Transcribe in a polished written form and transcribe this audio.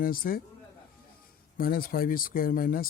মাইনাসে minus five square minus.